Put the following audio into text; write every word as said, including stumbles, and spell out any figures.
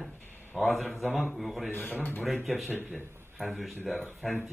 Hozirgi zamon Uyg'ur yeziqining murakkab shakli. Xanzu ichida.